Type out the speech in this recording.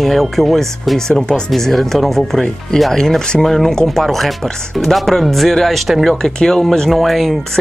É o que eu ouço, por isso eu não posso dizer, então não vou por aí. Yeah, e ainda por cima eu não comparo rappers. Dá para dizer, ah, este é melhor que aquele, mas não é em